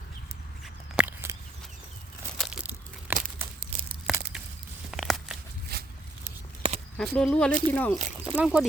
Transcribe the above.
หักรัวๆเลยพี่น้องกำลังพอดี